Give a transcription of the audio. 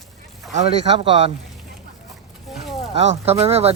เอาสวัสดีครับก่อน เอาทำไมไม่หวัด